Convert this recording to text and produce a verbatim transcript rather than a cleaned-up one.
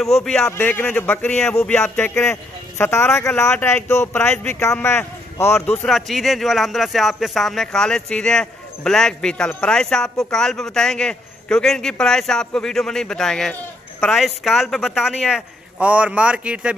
वो भी आप देख रहे हैं, जो बकरी हैं वो भी आप चेक करें। सतारह का लाट है, एक तो प्राइस भी कम है और दूसरा चीज़ें जो अल्हम्दुलिल्लाह से आपके सामने खालिस चीज़ें हैं, ब्लैक बीतल। प्राइस आपको कॉल पे बताएंगे क्योंकि इनकी प्राइस आपको वीडियो में नहीं बताएंगे, प्राइस कॉल पे बतानी है और मार्केट से।